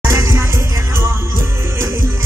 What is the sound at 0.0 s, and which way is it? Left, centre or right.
Music, right.